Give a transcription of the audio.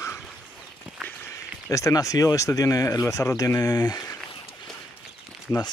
Este nació, este tiene, el becerro tiene,